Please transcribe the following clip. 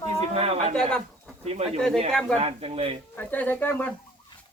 25 วัน หายใจกัน ที่มาอยู่เนี่ยนานจังเลย หายใจใส่แก้มกัน